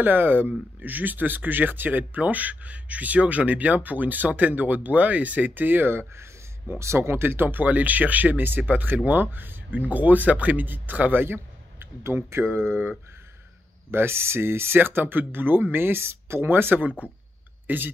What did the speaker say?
Là, juste ce que j'ai retiré de planche, je suis sûr que j'en ai bien pour une centaine d'euros de bois et ça a été, bon, sans compter le temps pour aller le chercher, mais c'est pas très loin, une grosse après-midi de travail. Donc, c'est certes un peu de boulot, mais pour moi, ça vaut le coup. N'hésitez.